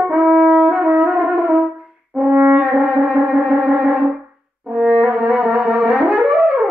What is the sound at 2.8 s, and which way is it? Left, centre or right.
Music, right.